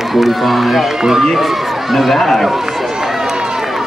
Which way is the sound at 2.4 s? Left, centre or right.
Centre.